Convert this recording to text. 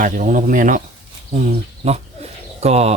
อยู่ตรงเนาะพ่อแม่เนาะ เนาะ ก็